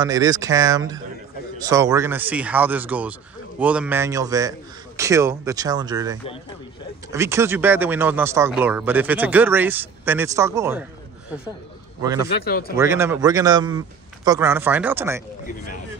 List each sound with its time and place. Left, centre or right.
0.0 s speech: centre
12.0 s speech: centre
12.4 s speech: left
12.7 s speech: centre